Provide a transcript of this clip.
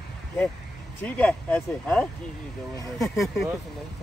ये ठीक है ऐसे हैं? जी जी, जबरदस्त।